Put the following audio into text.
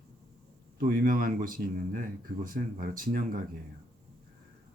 또 유명한 곳이 있는데 그곳은 바로 진영각이에요.